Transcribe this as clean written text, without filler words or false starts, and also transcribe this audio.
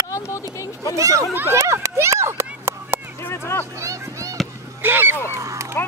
Schauen, wo die Gegenspieler Komm, Luca, komm, Luca! Theo! Theo! Theo, jetzt raus! Komm!